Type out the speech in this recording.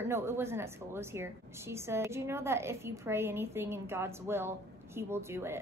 No, it wasn't at school, it was here. She said, did you know that if you pray anything in God's will, he will do it?